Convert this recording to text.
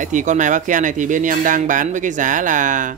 Thì con mài ba khe này thì bên em đang bán với cái giá là